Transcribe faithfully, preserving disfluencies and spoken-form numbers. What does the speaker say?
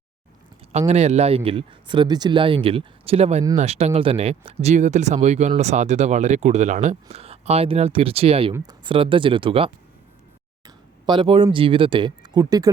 അങ്ങനെയല്ല എങ്കിൽ, ശ്രദ്ധിച്ചില്ല എങ്കിൽ ചില വൻ നഷ്ടങ്ങൾ തന്നെ ജീവിതത്തിൽ സംഭവിക്കാനുള്ള സാധ്യത വളരെ കൂടുതലാണ്. ആയതിനാൽ തീർച്ചയായും ശ്രദ്ധ ചെലുത്തുക. പലപ്പോഴും ജീവിതത്തെ കുട്ടിക്കളി.